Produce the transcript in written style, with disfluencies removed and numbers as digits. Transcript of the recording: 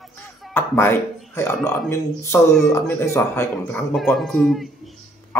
អត់បែកហើយអត់មានសើអត់មានអីសោះហើយកម្លាំងរបស់គាត់គឺ។